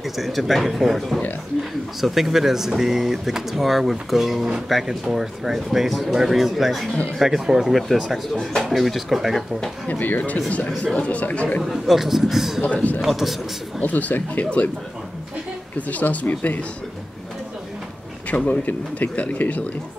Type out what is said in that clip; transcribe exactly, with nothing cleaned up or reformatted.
It's just back and forth. Yeah. So think of it as the, the guitar would go back and forth, right? The bass, whatever you play, back and forth with the saxophone. It would just go back and forth. Yeah, but you're a tenor sax, alto sax, right? Alto sax. Alto sax. Alto sax. Alto sax can't play because there still has to be a bass. Trombone can take that occasionally.